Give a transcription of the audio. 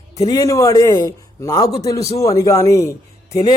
తెలియని వాడే నాకు తెలుసు అని గాని,